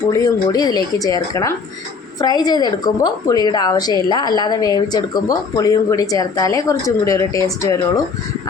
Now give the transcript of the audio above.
പുളിയും കൂടി ഇതിലേക്ക് ചേർക്കണം. ഫ്രൈ ചെയ്തെടുക്കുമ്പോൾ പുളിയുടെ ആവശ്യമില്ല, അല്ലാതെ വേവിച്ചെടുക്കുമ്പോൾ പുളിയും കൂടി ചേർത്താലേ കുറച്ചും കൂടി ഒരു ടേസ്റ്റ് വരുള്ളൂ.